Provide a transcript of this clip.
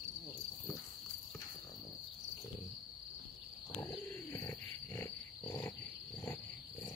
(no speech)